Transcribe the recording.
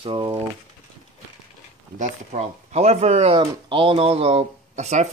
So that's the problem. However, all in all though, aside